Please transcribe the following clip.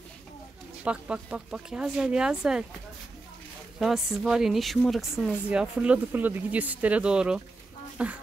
Bak bak bak bak Yazel Yazel. Ya siz var ya ne şımarıksınız ya. Fırladı fırladı gidiyor sütlere doğru.